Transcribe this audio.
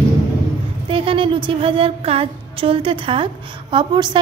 তো এখানে লুচি ভাজার কাজ চলতে থাক, অপর।